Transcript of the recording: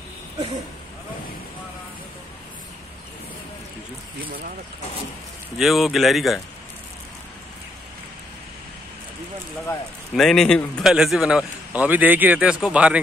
ये वो गिलहरी का है। नहीं, पहले से बना हुआ। हम अभी देख ही रहे थे इसको, बाहर।